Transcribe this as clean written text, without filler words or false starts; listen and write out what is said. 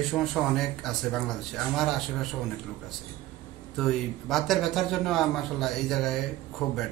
এই সমস্যা অনেক আছে বাংলাদেশে, আমার আশেপাশে অনেক লোক আছে। তো এই বাতের ব্যথার জন্য মাশাআল্লাহ এই জায়গায় খুব বেটার।